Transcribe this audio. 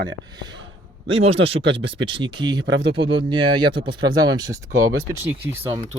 No i można szukać bezpieczniki. Prawdopodobnie, ja to posprawdzałem wszystko, bezpieczniki są tu.